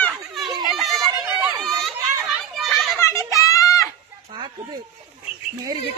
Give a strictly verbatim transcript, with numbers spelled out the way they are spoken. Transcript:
பாக்குது. மேரி.